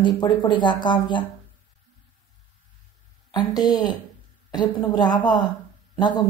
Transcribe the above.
పొడి పొడిగా కావ్య. అంటే రేపు నువ్వు రావా? నాకు